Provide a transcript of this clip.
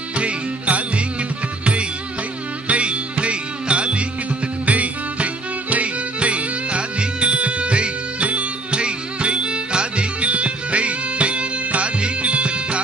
Thei ta dhi kit tak thei thei thei thei ta dhi kit tak thei thei thei thei ta dhi kit tak thei thei thei thei ta dhi kit tak thei thei ta dhi kit tak.